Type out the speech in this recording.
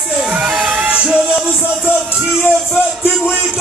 Je vais vous entendre crier, faites du bruit.